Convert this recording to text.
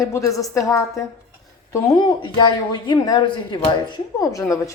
Не буде застигати. Тому я його їм не розігріваючи. Ну, а вже на вечерю.